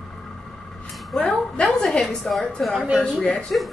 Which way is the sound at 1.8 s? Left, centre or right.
Left.